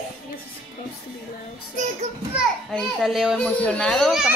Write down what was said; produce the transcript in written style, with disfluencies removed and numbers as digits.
Ahí está Leo emocionado.